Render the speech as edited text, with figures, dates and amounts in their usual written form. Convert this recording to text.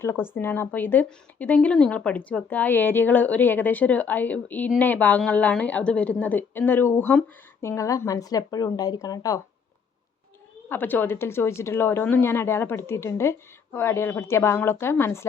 ക്വസ്റ്റ്യനാണ്. അപ്പോൾ ഇതെങ്കിലും നിങ്ങൾ പഠിച്ചു വെക്കുക. ആ ഏരിയകൾ ഒരു ഏകദേശം ഒരു ഇന്ന ഭാഗങ്ങളിലാണ് അത് വരുന്നത് എന്നൊരു ഊഹം നിങ്ങളുടെ മനസ്സിലെപ്പോഴും ഉണ്ടായിരിക്കണം കേട്ടോ. അപ്പോൾ ചോദ്യത്തിൽ ചോദിച്ചിട്ടുള്ള ഓരോന്നും ഞാൻ അടയാളപ്പെടുത്തിയിട്ടുണ്ട്. അടയാളപ്പെടുത്തിയ ഭാഗങ്ങളൊക്കെ മനസ്സിലാക്കി.